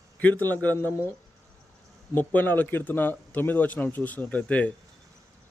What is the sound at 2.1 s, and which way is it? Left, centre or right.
Speech, left.